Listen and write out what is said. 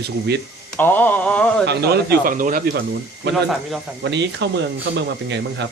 สุขุมวิท อ๋ออ๋ออ๋อเออ ฝั่งโน้นอยู่ฝั่งโน้นครับอยู่ฝั่งนู้น มีรอสันมีรอสัน วันนี้เข้าเมืองมาเป็นไงบ้างครับ